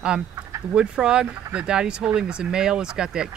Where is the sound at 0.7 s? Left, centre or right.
Centre.